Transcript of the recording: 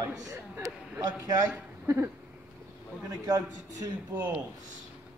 Okay. We're going to go to two balls.